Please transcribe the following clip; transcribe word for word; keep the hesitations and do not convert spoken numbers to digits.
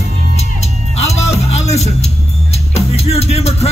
I love, I listen, if you're a Democrat,